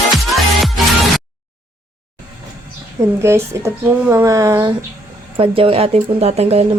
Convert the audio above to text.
Yan guys, ito pong mga padyaw ay ating pong tatanggalan ng